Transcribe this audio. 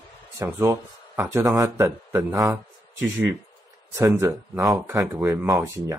想说啊，就让它等等它继续撑着，然后看可不可以冒新芽。